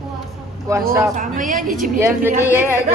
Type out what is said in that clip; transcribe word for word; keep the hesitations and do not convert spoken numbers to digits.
Kuah sop. Sama ya nyicip. Yang sedih ya.